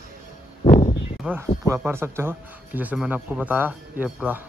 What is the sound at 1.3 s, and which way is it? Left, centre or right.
Speech, centre.